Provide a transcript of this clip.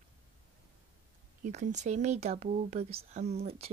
You can see me double because I'm literally.